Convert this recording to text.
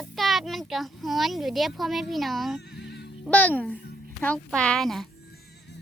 อากาศมันก็ฮ้อนอยู่เด้พ่อแม่พี่น้อง เบิ่งท้องฟ้านะ